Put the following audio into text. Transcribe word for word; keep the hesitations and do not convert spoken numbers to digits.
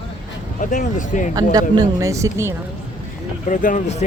I don't understand. อันดับหนึ่งในซิดนีย์เนาะ But I don't understand.